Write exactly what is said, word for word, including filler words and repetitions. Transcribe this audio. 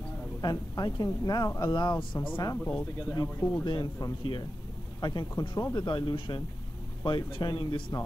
And I can now allow some sample to be pulled in from here. I can control the dilution by turning this knob.